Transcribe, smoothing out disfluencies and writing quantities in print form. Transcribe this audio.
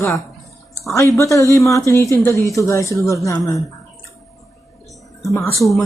Kakaiba talaga yung mga tinitinda dito, guys, sa lugar namin. Ang mga suman.